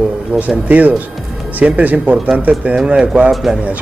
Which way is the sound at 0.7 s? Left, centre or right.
Right.